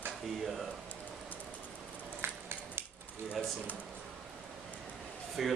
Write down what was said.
He had some fearless.